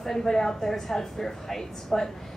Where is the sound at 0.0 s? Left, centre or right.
Centre.